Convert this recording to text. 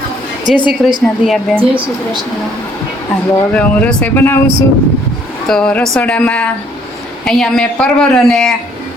જય શ્રી કૃષ્ણ દિયાબેન. જય શ્રી કૃષ્ણ. હાલો, હવે હું રસોઈ બનાવું છું. તો રસોડામાં અહીંયા મેં પરવર અને